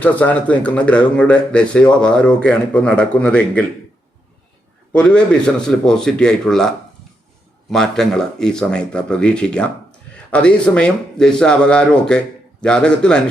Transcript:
സ്ഥാനത്ത് നിൽക്കുന്ന ഗ്രഹങ്ങളുടെ ദശയോ അപഹാരമോ ഒക്കെയാണ് ഇപ്പോൾ നടക്കുന്നതെങ്കിൽ പൊതുവെ ബിസിനസ്സിൽ പോസിറ്റീവായിട്ടുള്ള മാറ്റങ്ങൾ ഈ സമയത്ത് പ്രതീക്ഷിക്കാം. അതേസമയം ദശ അപകാരമൊക്കെ ജാതകത്തിൽ.